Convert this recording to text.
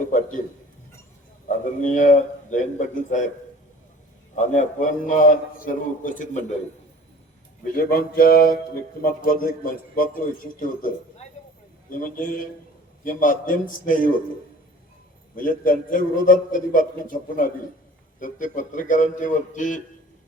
पाटील, आदरणीय जयंत पाटील साहेब आणि आपण सर्व उपस्थित मंडळी, विजयभाऊंच्या व्यक्तिमत्वाचं एक महत्वाचं वैशिष्ट्य होतं, ते म्हणजे ते माध्यम स्नेही होते. म्हणजे त्यांच्या विरोधात कधी बातमी छापून आली तर ते पत्रकारांच्या वरती.